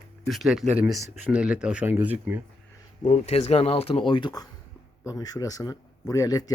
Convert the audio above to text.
Üst ledlerimiz, üstünde ledler şu an gözükmüyor. Bunun tezgahın altını oyduk. Bakın şurasını. Buraya led.